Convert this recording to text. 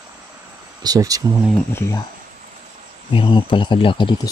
I-search ko muna yung area. Merong nagpalakad-lakad dito.